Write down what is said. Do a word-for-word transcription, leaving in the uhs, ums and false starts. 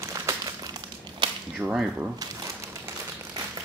driver.